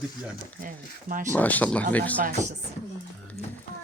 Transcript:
Yani. Evet, maşallah. Allah Maşallah, ne güzel. bağışlasın.